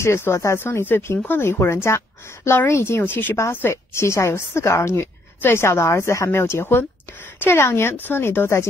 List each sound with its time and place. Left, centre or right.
0.0 s a woman's voice: left
3.3 s a woman's voice: left